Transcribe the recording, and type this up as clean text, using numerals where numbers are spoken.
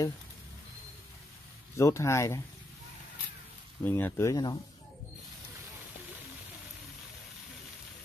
Rốt 2 đấy. Mình tưới cho nó.